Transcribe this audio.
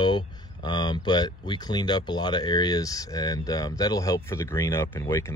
But we cleaned up a lot of areas, and that'll help for the green up and waking